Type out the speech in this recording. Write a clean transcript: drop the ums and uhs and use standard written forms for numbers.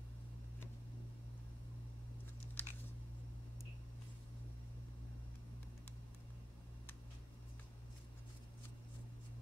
(no speech)